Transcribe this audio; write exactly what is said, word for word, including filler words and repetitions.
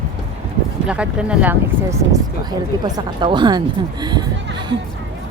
Lakad ka na lang, exercise pa. Healthy pa sa katawan.